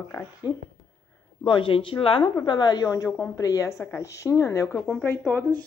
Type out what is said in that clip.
Colocar aqui. Bom, gente, lá na papelaria onde eu comprei essa caixinha, né? O que eu comprei todos.